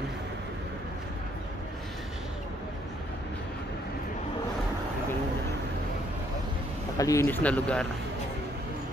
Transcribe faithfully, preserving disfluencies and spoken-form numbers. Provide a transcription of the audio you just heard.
Napakalinis na lugar.